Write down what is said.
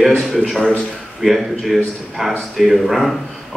for the charts, ReactiveJS to pass data around,